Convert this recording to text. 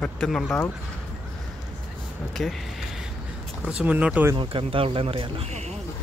പറ്റുന്നുണ്ടാവും. Okay, കുറച്ച് മുന്നോട്ട് പോയി നോക്കാം എന്താ ഉള്ളതെന്നറിയാമല്ലോ.